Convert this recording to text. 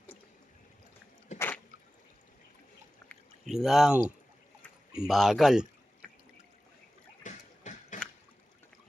Yun lang. Bagal.